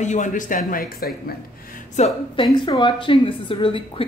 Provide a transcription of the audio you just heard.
You understand my excitement. So thanks for watching. This is a really quick